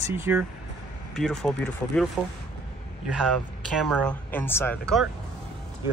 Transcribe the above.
See here, beautiful, beautiful, beautiful. You have camera inside the car. You